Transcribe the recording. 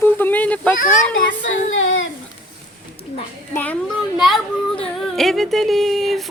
Buldum Elif, bakar Ben mısın? Buldum. Ben buldum. Evet Elif.